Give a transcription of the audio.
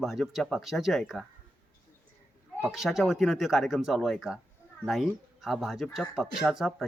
भाजपच्या पक्षाची आहे का? पक्षाच्या वतीनं ते कार्यक्रम चालू आहे का? नाही, हा भाजपच्या पक्षाचा.